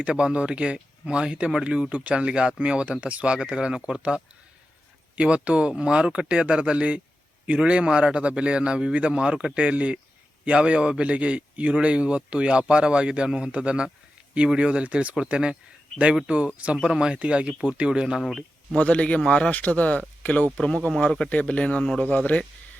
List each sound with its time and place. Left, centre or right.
0.0 s a man's voice: centre
18.2 s speech: centre
18.8 s speech: left
19.5 s speech: left
20.6 s speech: centre
21.2 s speech: left